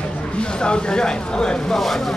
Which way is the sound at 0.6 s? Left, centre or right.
Left.